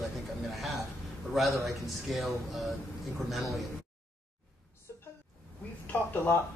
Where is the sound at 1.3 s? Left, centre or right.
Centre.